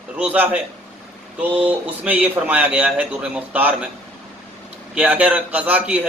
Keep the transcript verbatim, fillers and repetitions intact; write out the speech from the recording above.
रोज़ा है तो उसमें ये फरमाया गया है दुर्र मुख्तार में कि अगर कज़ा की है।